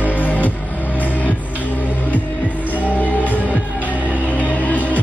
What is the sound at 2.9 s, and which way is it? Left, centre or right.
Music, left.